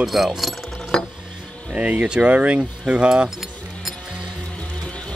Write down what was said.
Valve. There you get your O-ring, hoo-ha.